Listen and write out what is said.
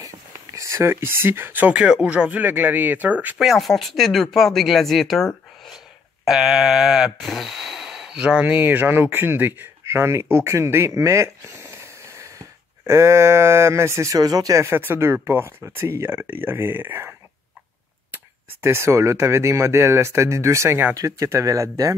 Ça ici. Sauf que aujourd'hui, le Gladiator, je sais pas, ils en font-tu des deux portes des Gladiators? J'en ai aucune idée. J'en ai aucune idée, mais c'est ça, eux autres, ils avaient fait ça deux portes, là. Tu sais, il y avait... C'était ça, là. T'avais des modèles, c'était des 258 que t'avais là-dedans.